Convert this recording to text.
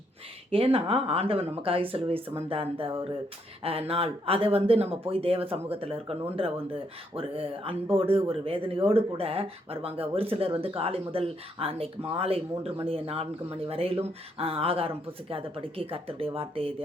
ஏன்னா ஆண்டவர் நமக்காக சிலுவை சுமந்த அந்த ஒரு நாள், அதை வந்து நம்ம போய் தேவ சமூகத்தில் இருக்கணுன்ற வந்து ஒரு அன்போடு ஒரு வேதனையோடு கூட வருவாங்க. ஒரு சிலர் வந்து காலை முதல் அன்னைக்கு மாலை 3 மணி 4 மணி வரையிலும் ஆகாரம் புசிக்காதபடிக்கு கர்த்தருடைய வார்த்தையை.